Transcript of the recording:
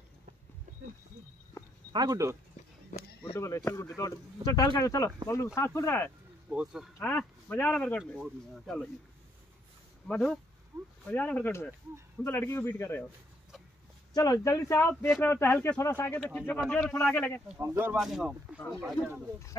हाँ गुड्डू, गुड्डू बोले चल गुड्डू दौड़, चल टहल कर चलो। बबलू सांस फूल रहा है बहुत। हाँ मजा आ रहा है वर्कआउट में? चलो मधु मजा आ रहा है वर्कआउट में? तुम तो लड़की को बीट कर रहे हो। चलो जल्दी से आओ, देख रहे हो टहल के थोड़ा सा आगे तो जो कमजोर थोड़ा आगे लगे। कमजोर बानी हम।